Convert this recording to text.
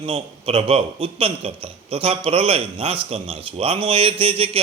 પ્રભાવ ઉત્પન્ન કરતા તથા પ્રલય નાશ કરનાર છું. આનો અર્થ એ છે કે